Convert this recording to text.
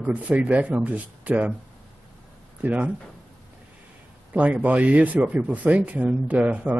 Good feedback, and I'm just, you know, playing it by ear, see what people think, and if I